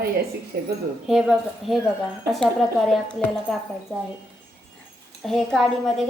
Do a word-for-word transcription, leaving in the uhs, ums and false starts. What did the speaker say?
या शिक्षकच होत. हे बघ हे बघा, अशा प्रकारे आपल्याला कापायचं आहे. हे काडीमध्ये.